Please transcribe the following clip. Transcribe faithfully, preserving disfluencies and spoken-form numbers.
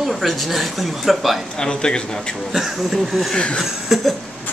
Or if it's genetically modified. I don't think it's natural.